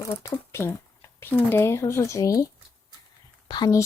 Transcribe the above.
그리고 토핑 대 소수주의, 바니.